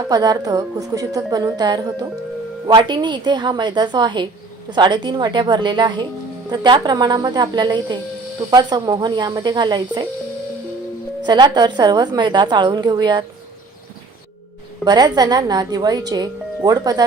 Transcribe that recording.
पदार्थ खुसखुशीतच बनवून तयार होतो. वाटीने इथे हा मैदा जो आहे तो 3.5 वाट्या भरलेला आहे. तर त्या प्रमाणामध्ये आपल्याला इथे तुपाचं मोहन यामध्ये घालायचं आहे. चला तर सर्वच मैदा चाळून घेऊयात. बऱ्याच जणांना दिवाळीचे गोड पदार्थ.